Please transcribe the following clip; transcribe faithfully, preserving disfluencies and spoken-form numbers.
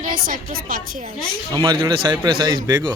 Cyprus પાછી આવીશ. અમારી જોડે સાયપ્રસ આઈસ ભેગો.